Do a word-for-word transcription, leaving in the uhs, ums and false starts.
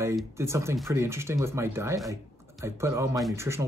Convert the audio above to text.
I did something pretty interesting with my diet. I, I put all my nutritional